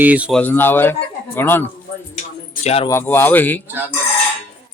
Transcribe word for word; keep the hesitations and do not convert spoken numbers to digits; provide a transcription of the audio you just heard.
સોજના આવે ગણો ને ચાર વાગવા આવે હી.